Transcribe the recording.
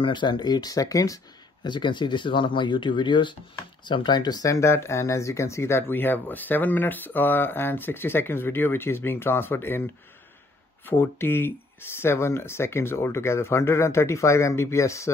Minutes and 8 seconds. As you can see, this is one of my YouTube videos. So I'm trying to send that, and as you can see that we have 7 minutes and 60 seconds video, which is being transferred in 47 seconds altogether. 135 Mbps.